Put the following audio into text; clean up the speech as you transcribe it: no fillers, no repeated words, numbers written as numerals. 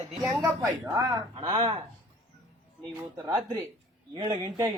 ಹೆಂಗಪ್ಪ ಇದು? ಅಣ್ಣ, ನೀವು ಇವತ್ತು ರಾತ್ರಿ 7 ಗಂಟೆಗೆ.